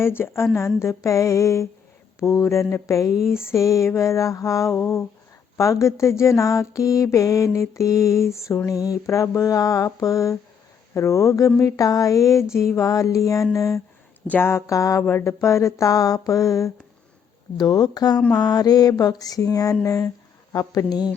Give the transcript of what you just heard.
सहज आनंद भए, ਪੂਰਨ ਭਈ ਸੇਵ। ਰਹਾਉ। ਭਗਤ ਜਨਾ ਕੀ ਬੇਨਤੀ ਸੁਣੀ ਪ੍ਰਭ ਆਪ। ਰੋਗ ਮਿਟਾਏ ਜੀਵਾਲੀਅਨ ਜਾ ਕਾ ਵਡ ਪਰਤਾਪ। ਦੋਖ ਹਮਾਰੇ ਬਖਸ਼ੀਅਨ ਆਪਣੀ।